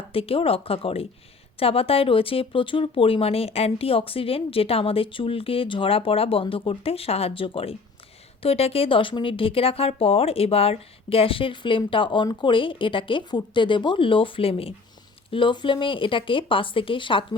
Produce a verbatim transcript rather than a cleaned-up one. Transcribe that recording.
থেকেও রক্ষা করে। চা পাতায় রয়েছে প্রচুর পরিমাণে অ্যান্টিঅক্সিডেন্ট, যেটা আমাদের চুলকে ঝরা পড়া বন্ধ করতে সাহায্য করে। তো এটাকে দশ মিনিট ঢেকে রাখার পর এবার গ্যাসের ফ্লেমটা অন করে এটাকে ফুটতে দেব লো ফ্লেমে। লো ফ্লেমে এটাকে পাঁচ থেকে সাত।